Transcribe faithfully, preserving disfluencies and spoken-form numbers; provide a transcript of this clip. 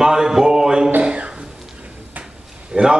Demonic boy. And I